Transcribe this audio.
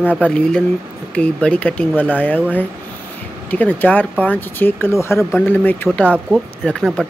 हमारे पास लीलन की बड़ी कटिंग वाला आया हुआ है, ठीक है ना। 4, 5, 6 किलो हर बंडल में छोटा आपको रखना पड़ता।